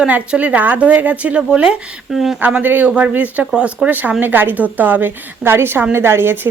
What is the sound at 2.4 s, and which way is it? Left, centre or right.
Speech, right.